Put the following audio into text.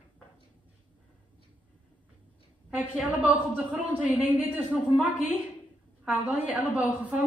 Heb je elleboog op de grond en je denkt dit is nog een makkie? Haal dan je ellebogen van